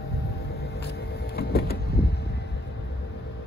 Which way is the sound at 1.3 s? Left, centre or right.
Left.